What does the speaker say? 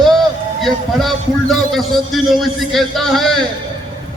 ये बड़ा बुलडॉग असदुद्दीन ओवैसी कहता है।